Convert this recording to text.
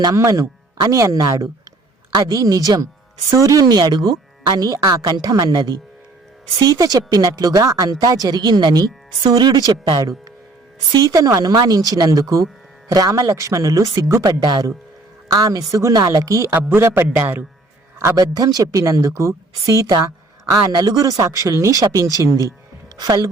నమ్మను అని అన్నాడు. అది నిజం, సూర్యుణ్ణి అడుగు అని ఆ కంఠమన్నది. సీత చెప్పినట్లుగా అంతా జరిగిందని సూర్యుడు చెప్పాడు. సీతను అనుమానించినందుకు రామలక్ష్మణులు సిగ్గుపడ్డారు. ఆమె సుగుణాలకి అబ్బురపడ్డారు. అబద్ధం చెప్పినందుకు సీత ఆ నలుగురు సాక్షుల్ని శపించింది.